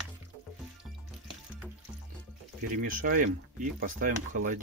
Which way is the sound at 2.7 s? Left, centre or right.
Right.